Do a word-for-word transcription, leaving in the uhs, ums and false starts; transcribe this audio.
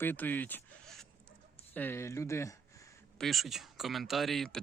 Запитують, е, люди пишуть коментарі.